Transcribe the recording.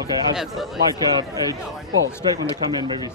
Okay, Absolutely. Like age, well, straight when they come in, maybe.